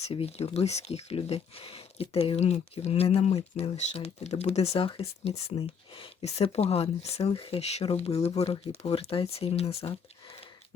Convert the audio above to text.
Це відео, близьких людей, дітей, онуків, не на мить не лишайте, де буде захист міцний. І все погане, все лихе, що робили вороги, повертається їм назад.